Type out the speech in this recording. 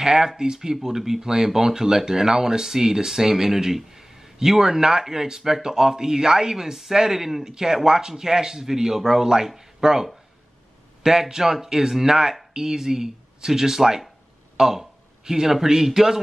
Half these people to be playing Bone Collector, and I want to see the same energy. You are not gonna expect the off the easy. I even said it in watching Cash's video, bro. Like, bro, that junk is not easy to just like, oh, he's gonna pretty. He does.